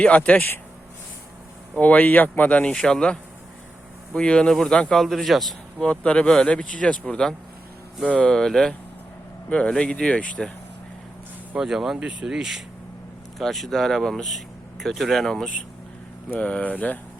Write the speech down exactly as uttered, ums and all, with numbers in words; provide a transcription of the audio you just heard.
Bir ateş ovayı yakmadan inşallah bu yığını buradan kaldıracağız. Bu otları böyle biçeceğiz buradan. Böyle böyle gidiyor işte. Kocaman bir sürü iş. Karşıda arabamız, kötü Renault'umuz. Böyle.